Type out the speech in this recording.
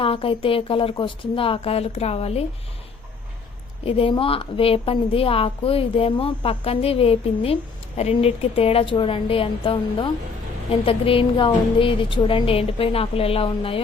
ఆకైతే ఏ కలర్కి వస్తుందో ఆ కలర్కి రావాలి. ఇదేమో వేపనిది ఆకు, ఇదేమో పక్కంది వేపింది. రెండిటికి తేడా చూడండి ఎంత ఉందో, ఎంత గ్రీన్గా ఉంది. ఇది చూడండి ఎండిపోయిన ఆకులు ఎలా ఉన్నాయో.